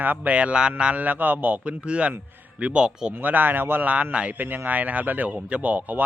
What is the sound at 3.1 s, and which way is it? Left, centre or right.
Speech, right.